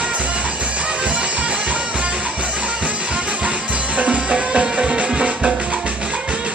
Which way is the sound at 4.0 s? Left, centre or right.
Right.